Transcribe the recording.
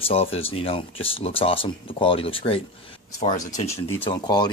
Itself is, you know, just looks awesome. The quality looks great. As far as attention to detail and quality.